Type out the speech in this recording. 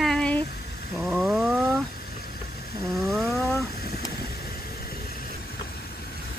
Oh. Oh.